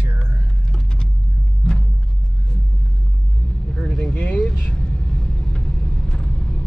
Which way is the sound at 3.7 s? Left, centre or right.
Centre.